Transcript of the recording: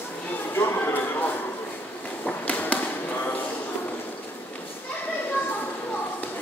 Дернул и разорвал.